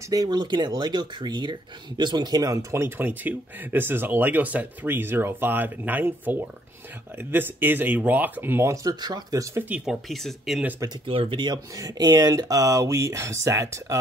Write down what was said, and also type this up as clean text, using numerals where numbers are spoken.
Today we're looking at LEGO Creator. This one came out in 2022. This is LEGO set 30594. This is a rock monster truck. There's 54 pieces in this particular video, and we set.